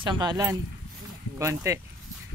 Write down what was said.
Sangkalan. Konti.